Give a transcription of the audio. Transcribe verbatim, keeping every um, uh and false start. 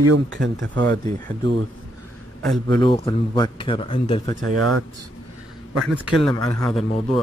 يمكن تفادي حدوث البلوغ المبكر عند الفتيات؟ راح نتكلم عن هذا الموضوع.